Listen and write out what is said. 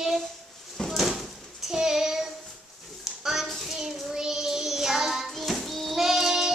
To Auntie Leah.